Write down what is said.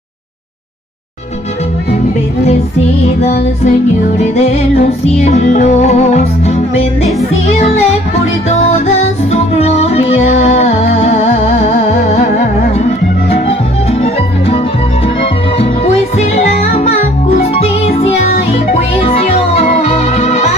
Bendecida al Señor de los cielos, bendecirle por toda su gloria. Pues Él ama justicia y juicio.